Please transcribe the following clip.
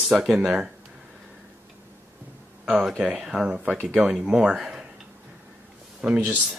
Stuck in there. Oh, okay. I don't know if I could go anymore. Let me just.